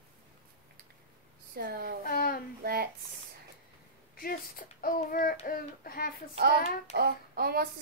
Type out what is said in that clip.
So let's just over half a stack. Oh, almost.